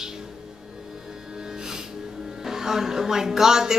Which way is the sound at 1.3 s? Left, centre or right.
Centre.